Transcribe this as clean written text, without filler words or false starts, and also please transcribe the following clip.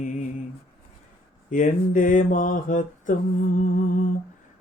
എന്റെ മഹത്വം.